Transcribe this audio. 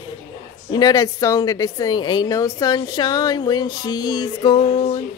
You know that song that they sing, Ain't No Sunshine When She's Gone.